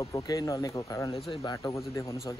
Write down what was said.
केही नलिएको कारणले चाहिँ बाटोको चाहिँ देखाउनु सकेँ।